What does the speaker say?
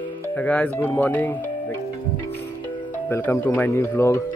Guys, good morning, welcome to my new vlog.